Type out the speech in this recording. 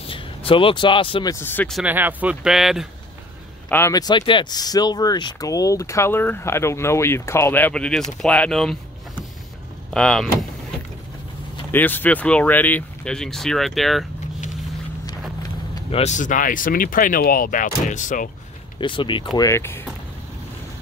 So it looks awesome. It's a 6.5 foot bed. It's like that silverish gold color. I don't know what you'd call that, but it is a platinum. It is fifth wheel ready, as you can see right there. This is nice. I mean, you probably know all about this, so this will be quick.